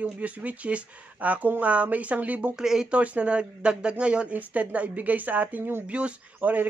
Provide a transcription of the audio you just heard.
Yung views, which is kung may 1,000 creators na nagdagdag ngayon, instead na ibigay sa atin yung views or